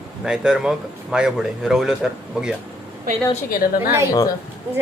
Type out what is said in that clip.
नाहीतर मग मागे पुढे रवलो तर बघूया. पहिल्या वर्षी केलेलं ना आम्ही.